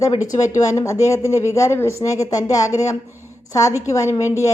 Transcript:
പിടിച്ചുപറ്റുവാനും അദ്ദേഹത്തിന്റെ വികാരവിവശനാക്കി തന്റെ ആഗ്രഹം സാധിക്കുവാനും വേണ്ടിയായിരുന്നു.